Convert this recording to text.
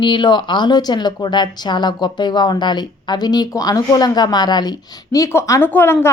నీలో ఆలోచనలు కూడా చాలా గొప్పవిగా ఉండాలి. అవి నీకు అనుకూలంగా మారాలి. నీకు అనుకూలంగా.